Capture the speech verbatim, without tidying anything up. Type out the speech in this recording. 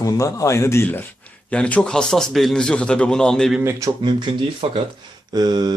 Bakımından aynı değiller. Yani çok hassas bir eliniz yoksa tabii bunu anlayabilmek çok mümkün değil fakat e,